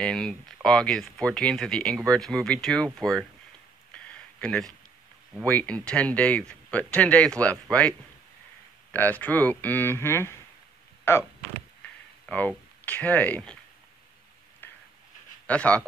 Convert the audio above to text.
And August 14th is the Angry Birds Movie 2 for gonna wait in 10 days. But 10 days left, right? That's true. Mm-hmm. Oh. Okay. That's awkward.